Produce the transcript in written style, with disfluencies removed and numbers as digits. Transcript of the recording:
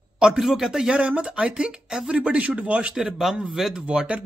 और फिर वो कहता है, यार Ahmad, I think everybody should wash their bum with water।